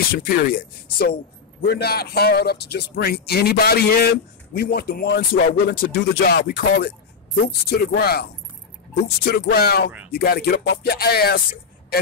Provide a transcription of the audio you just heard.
Period. So we're not hard up to just bring anybody in. We want the ones who are willing to do the job. We call it boots to the ground. Boots to the ground. You got to get up off your ass.